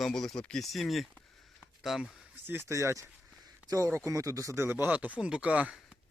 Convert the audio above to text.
Там були слабкі сім'ї, там всі стоять. Цього року ми тут досадили багато фундука.